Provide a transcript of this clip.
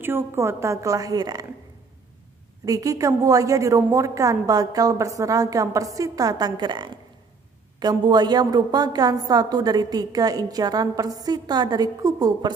Kota kelahiran. Ricky Kambuaya dirumorkan bakal berseragam Persita Tangerang. Kambuaya merupakan satu dari tiga incaran Persita dari kubu.